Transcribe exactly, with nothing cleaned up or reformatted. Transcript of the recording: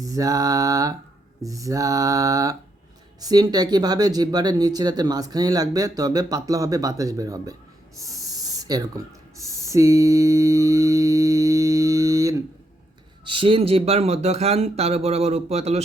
জা, জা। সিনটা একইভাবে জিহ্বাটার নিচে রাতে মাঝখানে লাগবে, তবে পাতলা হবে, বাতাস বের হবে এরকম। সিন। শিন জিহ্বার মধ্যখান তার বরাবর উপর তালুর।